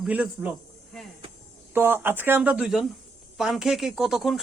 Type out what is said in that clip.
Village blog. তো আজকে আমরা দুইজন পান খেয়ে কে কতক্ষণ।